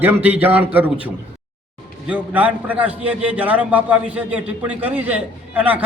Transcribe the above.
માધ્યમથી જાણ કરું છું. જો જ્ઞાન પ્રકાશજીએ જે જલારામ બાપા વિશે જે ટિપ્પણી કરી છે એના